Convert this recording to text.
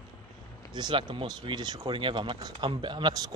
This is like the most weirdest recording ever. I'm like.